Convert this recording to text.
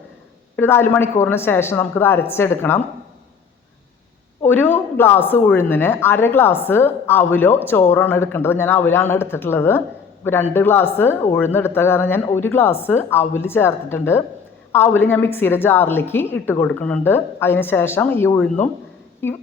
ഒരു 4 മണിക്കൂറിന് ശേഷം നമുക്കിത് അരച്ചെടുക്കണം. ഒരു ഗ്ലാസ് ഉഴുന്നിന് അര ഗ്ലാസ് അവലോ ചോറാണ് എടുക്കേണ്ടത്. ഞാൻ അവലാണ് എടുത്തിട്ടുള്ളത്. ഇപ്പോൾ 2 ഗ്ലാസ് ഉഴുന്നെടുത്ത കാരണം ഞാൻ 1 ഗ്ലാസ് അവൽ ചേർത്തിട്ടുണ്ട്. ആ അവൽ ഞാൻ മിക്സിയുടെ ജാറിലേക്ക് ഇട്ട് കൊടുക്കുന്നുണ്ട്. അതിന് ശേഷം ഈ ഉഴുന്നും ഈ